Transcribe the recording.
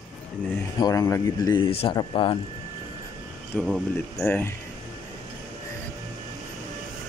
Ini orang lagi beli sarapan. Tuh beli teh.